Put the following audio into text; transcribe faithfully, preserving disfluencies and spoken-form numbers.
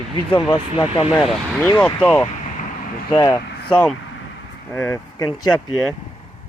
Widzą was na kamerach. Mimo to, że są e, w kanciapie.